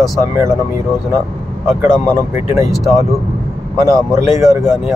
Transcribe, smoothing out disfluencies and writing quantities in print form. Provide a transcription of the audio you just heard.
సమ్మేళనం ఈ రోజున అక్కడ మనం పెట్టిన ఈ స్టాలు మన మురళీ గారు కానీ.